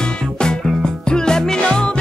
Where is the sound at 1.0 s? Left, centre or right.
Centre.